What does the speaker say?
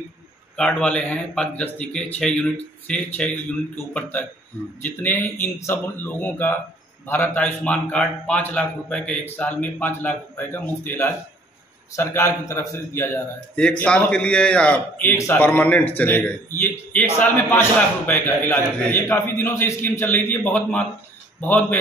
Card वाले हैं पाँच गृहस्थी के 6 यूनिट से 6 यूनिट के ऊपर तक, जितने इन सब लोगों का भारत आयुष्मान कार्ड 5 लाख रुपए के एक साल में 5 लाख रुपए का मुफ्त इलाज सरकार की तरफ से दिया जा रहा है। एक साल के लिए या एक साल परमानेंट चले गए? ये एक साल में 5 लाख रुपए का इलाज होता है। ये काफ़ी दिनों से स्कीम चल रही थी, बहुत।